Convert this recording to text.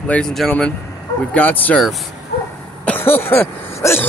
Ladies and gentlemen, we've got surf.